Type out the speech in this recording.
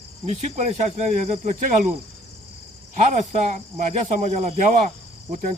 निश्चितपणे शासनाने ह्याच्यात लक्ष घालून हा रस्ता माझ्या समाजाला द्यावा व त्यांच्या.